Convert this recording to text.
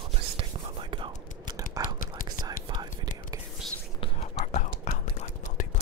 A stigma like, oh, I only like sci-fi video games, or oh, I only like multiplayer.